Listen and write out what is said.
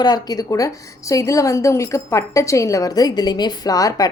இருக்குது இது கூட. ஸோ இதில் வந்து உங்களுக்கு பட்டை செயினில் வருது. இதுலேயுமே ஃப்ளார்.